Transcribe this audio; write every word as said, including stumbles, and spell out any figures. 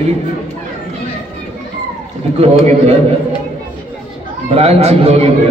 ಇದಕ್ಕೂ ಹೋಗಿದ್ದೆ, ಬ್ರಾಂಚ್ಗೆ ಹೋಗಿದ್ದೆ.